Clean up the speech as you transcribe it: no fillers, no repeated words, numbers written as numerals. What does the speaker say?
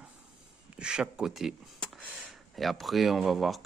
De chaque côté. Et après, on va voir.